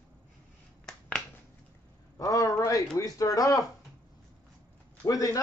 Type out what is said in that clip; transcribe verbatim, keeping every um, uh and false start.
All right, we start off with a